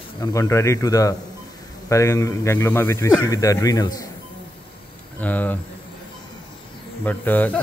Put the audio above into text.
On contrary to the paraganglioma which we see with the adrenals. But